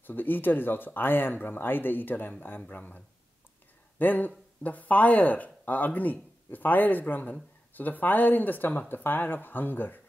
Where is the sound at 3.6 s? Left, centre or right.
Left.